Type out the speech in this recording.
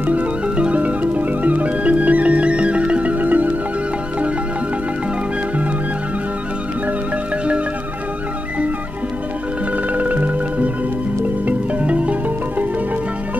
(no speech)